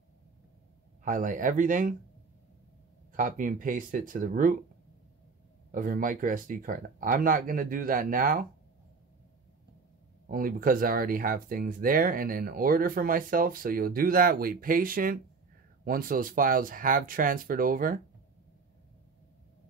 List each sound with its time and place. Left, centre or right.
1.0 s speech: right
3.1 s speech: right
5.7 s speech: right
10.2 s speech: right